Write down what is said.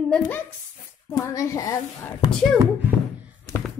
The next one I have are two.